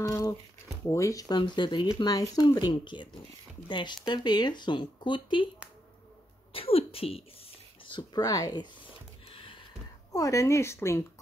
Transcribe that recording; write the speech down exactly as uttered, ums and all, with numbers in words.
Hoje vamos abrir mais um brinquedo. Desta vez um Cutie Tooties Surprise. Ora, neste lindo